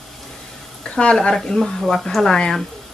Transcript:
Kaale arag, ilmaha waa ka halayaan.